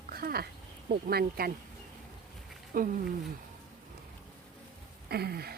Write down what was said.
ค่ะ ปลูกมันกัน